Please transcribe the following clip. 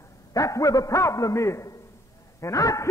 That's where the problem is. And I